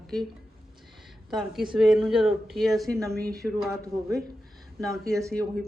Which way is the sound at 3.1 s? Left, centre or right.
Right.